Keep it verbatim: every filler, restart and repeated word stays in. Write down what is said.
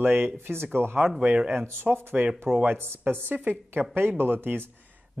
Physical hardware and software provide specific capabilities.